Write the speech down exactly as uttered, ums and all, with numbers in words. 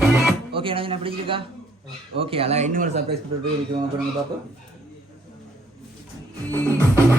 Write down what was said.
Okay, என்ன பிடிச்சிருக்கா? Okay, அதான் இன்னும் ஒரு சர்ப்ரைஸ் கொடுத்து பார்ப்போம்.